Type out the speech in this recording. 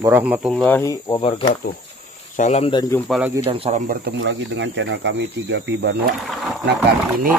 Warahmatullahi wabarakatuh. Salam dan jumpa lagi dan salam bertemu lagi dengan channel kami 3P Banua. Nah, kali ini